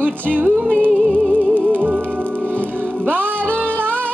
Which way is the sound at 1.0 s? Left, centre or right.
Centre.